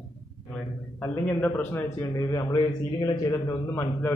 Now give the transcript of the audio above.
അല്ലെങ്കിൽ എന്താ പ്രശ്നം വെച്ചിട്ടുണ്ടെങ്കിൽ നമ്മൾ സീലിംഗെല്ലാം ചെയ്താൽ പിന്നെ ഒന്നും മനസ്സിലാവില്ല.